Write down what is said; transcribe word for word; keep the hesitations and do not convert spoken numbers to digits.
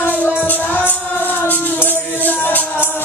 La libertà.